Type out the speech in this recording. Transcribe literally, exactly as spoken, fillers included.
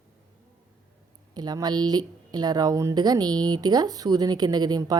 ఇలా మళ్ళీ ఇలా రౌండ్గా నీట్గా సూదిని కిందకి దింపాలి.